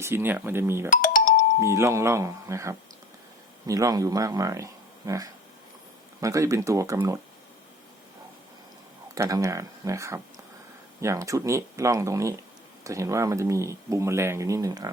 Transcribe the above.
ชิ้นเนี่ยมันจะมีแบบ มีร่องๆนะครับ มีร่องอยู่มากมายนะ มันก็จะเป็นตัวกำหนด การทำงานนะครับ อย่างชุดนี้ร่องตรงนี้จะเห็นว่ามันจะมีบูมแมลงอยู่นิดหนึ่ง